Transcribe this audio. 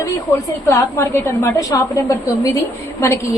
Wholesale cloth market అన్నమాట. Shop number 9 మనకి.